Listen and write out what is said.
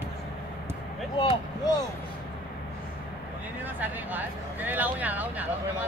Wow. Wow. Tiene no se arriesga, ¿eh? Tiene la uña, la uña. La uña.